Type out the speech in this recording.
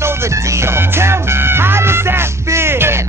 Know the deal. Tell me, how does that feel?